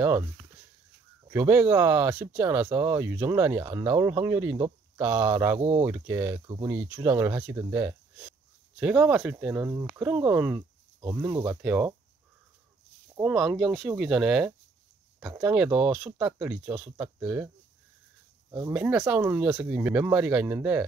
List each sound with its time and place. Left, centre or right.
1.2 s speech: centre
5.6 s speech: right
5.9 s speech: centre
13.1 s speech: centre
18.7 s speech: centre